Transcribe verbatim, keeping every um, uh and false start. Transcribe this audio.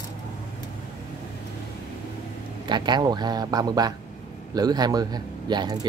Cả cán luôn ha, ba mươi ba, lữ hai mươi ha, dài hơn.